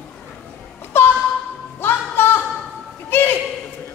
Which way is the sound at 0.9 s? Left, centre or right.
Left.